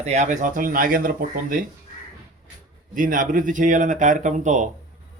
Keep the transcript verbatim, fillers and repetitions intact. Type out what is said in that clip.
గత యాభై సంవత్సరాలు నాగేంద్ర పుట్ట ఉంది. దీన్ని అభివృద్ధి చేయాలనే కార్యక్రమంతో.